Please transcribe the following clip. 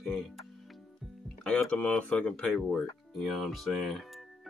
Pen. I got the motherfucking paperwork, you know what I'm saying?